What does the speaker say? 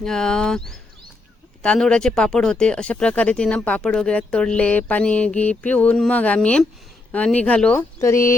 तांदूळाचे पापड होते. अशा प्रकारे तिनं पापड वगैरे तळले, पाणी गी पिऊन मग आम्ही निघालो. तरी.